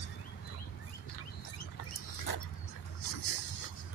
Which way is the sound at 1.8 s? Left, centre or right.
Left.